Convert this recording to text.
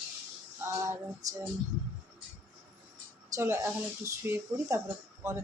আর হচ্ছে চলো এখন একটু শুয়ে পড়ি, তারপরে পরে।